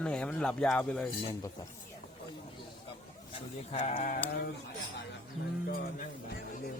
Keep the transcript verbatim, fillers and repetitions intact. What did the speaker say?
เหนื่อยมันหลับยาวไปเลย แม่นบ่ครับ สวัสดีครับ ก็นั่งบ่าย